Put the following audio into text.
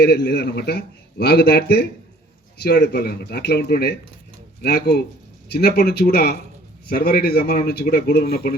లేదనమాట. వాగు దాటితే శివారెడ్డిపల్లి అనమాట. అట్లా ఉంటుండే. నాకు చిన్నప్పటి నుంచి కూడా సర్వారెడ్డి జమానా నుంచి కూడా గూడూరు ఉన్నప్పటి.